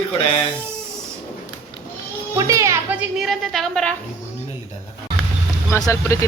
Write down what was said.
ಕೊಡೆ. ಪುಟಿ, ಅಪ್ಪಾಜಿಗೆ ನೀರಂತೆ ತಗೊಂಬರ. ಮಸಾಲೆ ಪುರಿ.